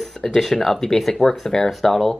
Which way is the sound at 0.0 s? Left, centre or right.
Centre.